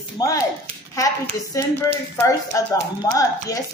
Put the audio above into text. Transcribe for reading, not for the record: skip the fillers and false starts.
Month. Happy December 1st of the month. Yes,